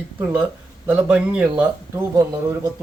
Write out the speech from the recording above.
ഉള്ള നല്ല ഭംഗിയുള്ള 2 ബർണർ ഒരു 10.